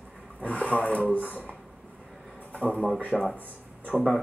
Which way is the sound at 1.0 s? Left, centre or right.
Right.